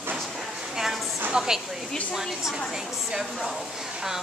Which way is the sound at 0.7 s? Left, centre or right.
Centre.